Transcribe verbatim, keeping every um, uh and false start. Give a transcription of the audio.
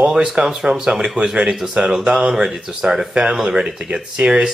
Always comes from somebody who is ready to settle down, ready to start a family, ready to get serious.